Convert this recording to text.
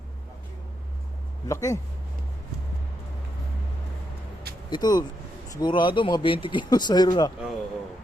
Laki. Ito, sigurado mga 20 kilos mayroon na. Oo.